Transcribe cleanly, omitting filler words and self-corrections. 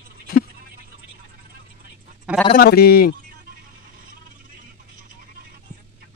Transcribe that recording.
Feeling.